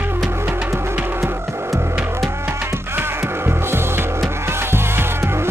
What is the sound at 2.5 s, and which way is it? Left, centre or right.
Music, right.